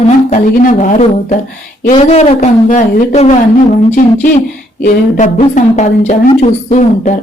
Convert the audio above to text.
గుణం కలిగిన వారు అవుతారు. ఏదో రకంగా ఎదుటి వారిని వంచించి డబ్బు సంపాదించాలని చూస్తూ ఉంటారు.